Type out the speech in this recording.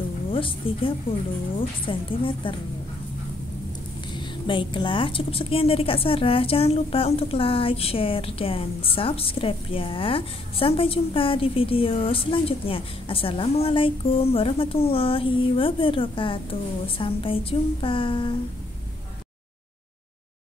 130 cm. Baiklah, cukup sekian dari Kak Sarah. Jangan lupa untuk like, share, dan subscribe ya. Sampai jumpa di video selanjutnya. Assalamualaikum warahmatullahi wabarakatuh. Sampai jumpa.